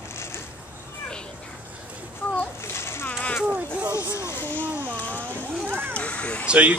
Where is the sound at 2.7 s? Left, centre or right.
Left.